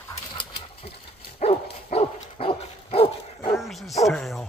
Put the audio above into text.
There's his tail.